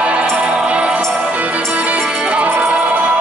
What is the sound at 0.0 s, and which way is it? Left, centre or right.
Music, right.